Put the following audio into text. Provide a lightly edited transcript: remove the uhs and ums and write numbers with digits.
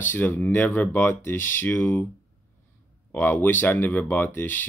Should have never bought this shoe, or I wish I never bought this shoe.